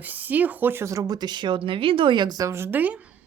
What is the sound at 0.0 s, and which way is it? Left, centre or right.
Speech, right.